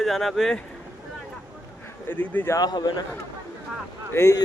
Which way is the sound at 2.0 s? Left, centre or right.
Left.